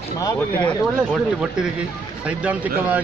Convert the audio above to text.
ಒಟ್ಟಿಗೆ ಸೈದ್ಧಾಂತಿಕವಾಗಿ.